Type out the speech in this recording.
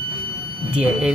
Deɛ.